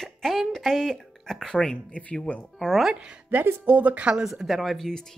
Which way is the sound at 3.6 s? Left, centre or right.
Right.